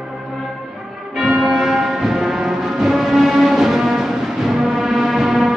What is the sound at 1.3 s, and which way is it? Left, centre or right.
Music, centre.